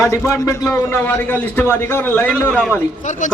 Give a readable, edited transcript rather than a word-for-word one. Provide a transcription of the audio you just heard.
ఆ డిపార్ట్మెంట్ లో ఉన్న వారిగా లిస్టు వారిగా లైన్ లో రావాలి.